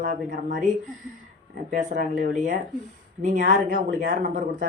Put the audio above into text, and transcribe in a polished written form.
அப்படிங்கிற மாதிரி பேசுகிறாங்களே ஒழிய, நீங்கள் யாருங்க, உங்களுக்கு யார் நம்பர் கொடுத்தா?